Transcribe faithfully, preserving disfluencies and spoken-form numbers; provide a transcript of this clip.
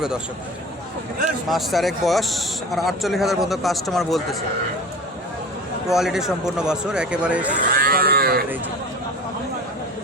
দর্শক, মাস চারেক বয়স আর আটচল্লিশ হাজার পর্যন্ত কাস্টমার বলতেছে। কোয়ালিটি সম্পূর্ণ বাছুর, একেবারে solid মানের এই যে।